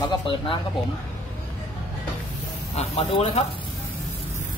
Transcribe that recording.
เราก็เปิดน้ำครับผม มาดูเลยครับ